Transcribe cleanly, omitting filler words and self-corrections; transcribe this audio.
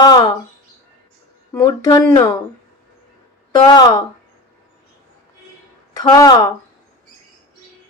মূর্ধন্য, ত, থ।